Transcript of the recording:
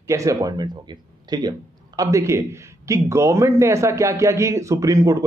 कैसे अपॉइंटमेंट होंगे, ठीक है। अब देखिए कि गवर्नमेंट ने ऐसा क्या किया कि सुप्रीम कोर्ट को